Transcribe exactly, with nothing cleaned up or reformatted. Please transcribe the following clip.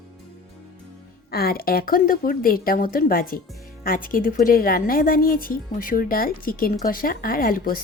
আর এখন দুপুর দেড়টা মতন বাজে। আজকে দুপুরের রান্নায় বানিয়েছি মুসুর ডাল, চিকেন কষা আর আলু পোস্ত।